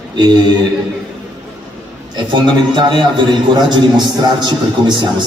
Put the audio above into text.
E è fondamentale avere il coraggio di mostrarci per come siamo.